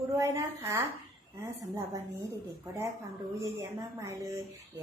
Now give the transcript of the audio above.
ด้วยนะคะสำหรับวันนี้เด็กๆก็ได้ความรู้เยอะแยะมากมายเลยเดี๋ยว